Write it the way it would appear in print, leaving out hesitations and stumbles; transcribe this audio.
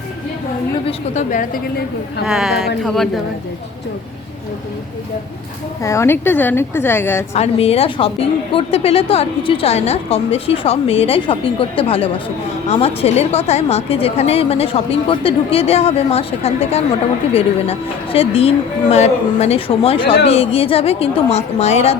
এগুলো বেশ কোথাও বেড়াতে গেলে খাবার দাবার। হ্যাঁ, অনেকটা অনেকটা জায়গা আছে। আর মেয়েরা শপিং করতে পেলে তো আর কিছু চায় না, কম বেশি সব মেয়েরাই শপিং করতে ভালোবাসে। আমার ছেলের কথায় মাকে যেখানে মানে শপিং করতে ঢুকিয়ে দেওয়া হবে, মা সেখান থেকে আর মোটামুটি বেরোবে না। সে দিন মানে সময় সবই এগিয়ে যাবে, কিন্তু মায়েরা।